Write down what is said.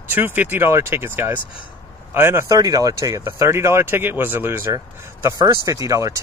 Two $50 tickets, guys. And a $30 ticket. The $30 ticket was a loser. The first $50